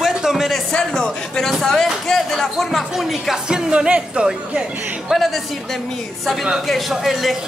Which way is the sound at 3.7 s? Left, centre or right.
Right.